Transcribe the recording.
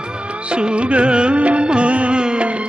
சுகமா.